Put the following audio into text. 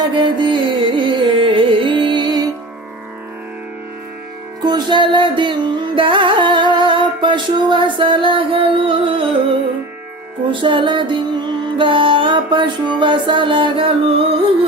ಜಗದಿ. ಕುಶಲದಿಂದ ಪಶುವ ಸಲಹಲು, ಕುಶಲದಿಂದ ಪಶುವ ಸಲಗಲು.